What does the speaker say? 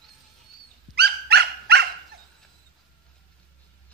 (no speech)